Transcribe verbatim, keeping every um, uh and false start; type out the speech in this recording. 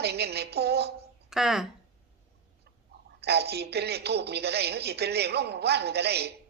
ได้เน้นให้ปู ค่ะ อาจสิเป็นเลขทูบนี่ก็ได้หรือสิเป็นเลขลงหมู่บ้านนี่ก็ได้